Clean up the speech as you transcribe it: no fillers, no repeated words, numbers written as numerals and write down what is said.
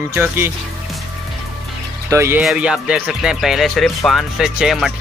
इंचों की। तो ये अभी आप देख सकते हैं, पहले सिर्फ 5 से 6 मटके।